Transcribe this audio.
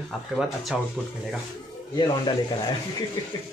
आपके बाद अच्छा आउटपुट मिलेगा। ये लौंडा लेकर आया।